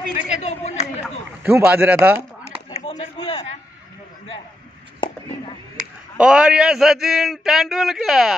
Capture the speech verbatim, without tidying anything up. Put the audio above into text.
क्यों बाज रहा था? और ये सचिन तेंदुलकर।